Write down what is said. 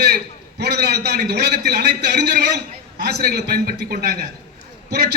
போனதனால் தான் இந்த உலகத்தில் அனைத்து அறிஞர்களும் ஆசிரியர்களை பயன்படுத்தி கொண்டாங்க. புரட்சி.